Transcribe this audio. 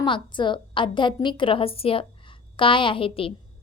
मागचं आध्यात्मिक रहस्य काय आहे ते.